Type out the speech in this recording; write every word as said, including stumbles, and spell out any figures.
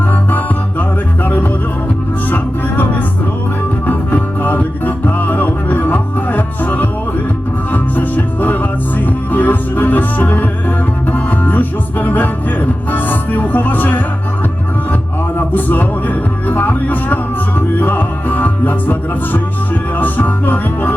Darek harmonią szarpie do mnie strony, Darek gitarą macha jak szalony. Krzysiek w Chorwacji nieźle też mnie, Józio z bębenkiem z tyłu chowa się, a na puzonie Mariusz nam przykrywa, jak zagra przejście, a szybko nogi.